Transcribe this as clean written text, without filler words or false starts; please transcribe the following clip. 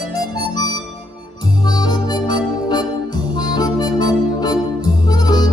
(no speech)